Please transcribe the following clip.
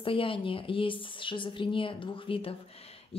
Состояние есть шизофрения двух видов.